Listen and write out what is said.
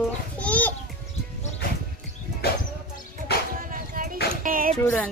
చూడండి.